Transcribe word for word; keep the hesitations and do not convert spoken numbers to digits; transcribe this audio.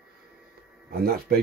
And that's basically.